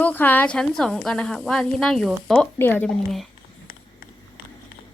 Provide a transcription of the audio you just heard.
ลูกค้าชั้นสองกันนะคะว่าที่นั่งอยู่โต๊ะเดียวจะเป็นยังไง